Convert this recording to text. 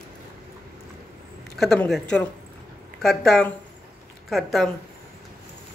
खत्म हो गया, चलो खत्म खत्म।